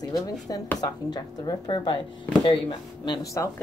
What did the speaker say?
Livingston, Stalking Jack the Ripper by Harry Maniscalco.